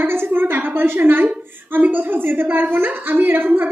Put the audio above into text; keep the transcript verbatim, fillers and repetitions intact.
কাছে কোনো টাকা পয়সা নাই, আমি কোথাও যেতে পারবো না, আমি এরকমভাবে।